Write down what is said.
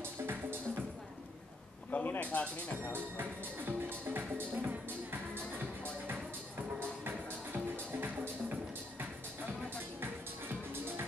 กล้องนี้หน่อยครับกล้องนี้หน่อยครับ